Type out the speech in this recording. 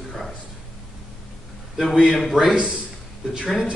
Christ. That we embrace the Trinitarian.